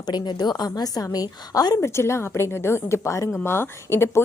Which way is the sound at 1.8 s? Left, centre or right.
Left.